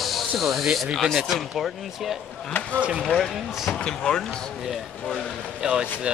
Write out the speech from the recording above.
Simple. Have you been to Tim Hortons yet? Hmm? Tim Hortons? Tim Hortons? Yeah. Oh, it's the